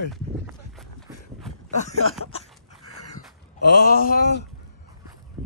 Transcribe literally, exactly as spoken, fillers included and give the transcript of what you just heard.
Uh-huh.